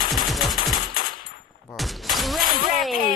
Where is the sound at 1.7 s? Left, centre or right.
Centre.